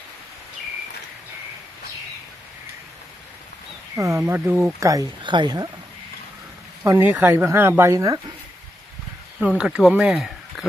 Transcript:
มาดูไก่ไข่ฮะ วันนี้ไข่ไป5 ใบนะ โดนกระจวมแม่